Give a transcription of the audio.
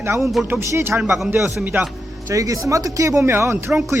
남은 볼트 없이 잘 마감되었습니다. 자, 여기 스마트키에 보면 트렁크.